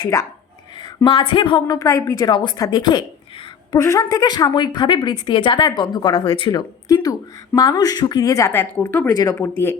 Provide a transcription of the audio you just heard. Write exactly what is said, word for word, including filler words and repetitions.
মাঝে ভগ্নপ্রায় ব্রিজের অবস্থা দেখে প্রশাসন থেকে সাময়িকভাবে ব্রিজ দিয়ে যাতায়াত বন্ধ করা হয়েছিল, কিন্তু মানুষ ঝুঁকি নিয়ে যাতায়াত করত ব্রিজের ওপর দিয়ে।